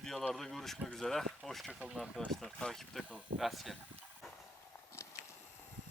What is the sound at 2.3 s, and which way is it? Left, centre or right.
Speech, centre.